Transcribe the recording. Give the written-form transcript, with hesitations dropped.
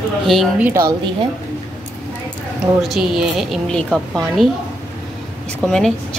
हींग भी डाल दी है। और जी ये है इमली का पानी, इसको मैंने।